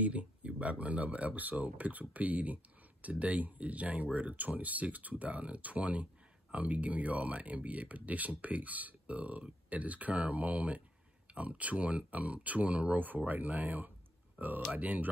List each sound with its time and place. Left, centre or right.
0.0 s speech: right